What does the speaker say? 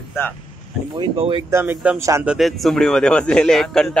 आणि मोहित भाऊ एकदम एकदम शांततेत सुमडीमध्ये बसलेले, कंटाळा.